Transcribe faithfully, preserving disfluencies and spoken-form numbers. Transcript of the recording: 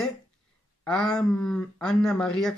Anna Maria.